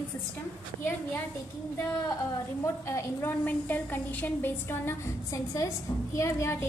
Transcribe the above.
System. Here we are taking the remote environmental condition based on sensors. Here we are